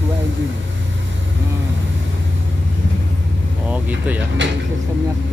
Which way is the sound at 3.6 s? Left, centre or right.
Centre.